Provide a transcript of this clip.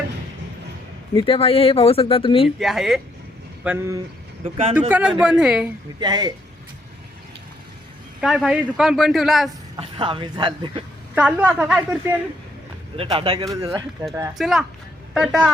नित्या भाई हे पाहू शकता तुम्ही. इथे आहे पण दुकान. दुकानच बंद आहे. इथे आहे. काय भाई, दुकान बंद ठेवलास? आता आम्ही चाललो. चाललो, आता काय करशील? जरा टाटा करू, जरा टाटा. चला, टाटा.